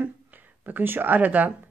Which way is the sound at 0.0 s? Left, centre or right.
Right.